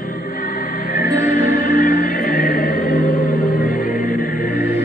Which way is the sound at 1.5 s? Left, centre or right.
Left.